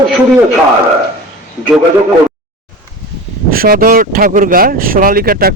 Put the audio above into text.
আকর্ষণীয় ছাড়। যোগাযোগ করুন। সদর ঠাকুরগাঁ সোনালিকা।